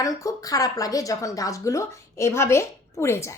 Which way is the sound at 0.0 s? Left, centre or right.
Left.